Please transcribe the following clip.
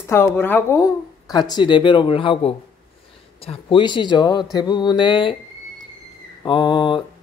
Star up을 하고 같이 레벨업을 하고. 자, 보이시죠? 대부분의